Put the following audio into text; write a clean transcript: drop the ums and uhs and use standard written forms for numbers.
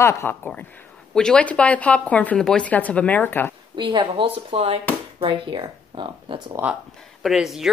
Lot of popcorn. Would you like to buy the popcorn from the Boy Scouts of America? We have a whole supply right here. Oh, that's a lot. But it is your